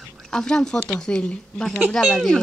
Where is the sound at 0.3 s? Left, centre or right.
Centre.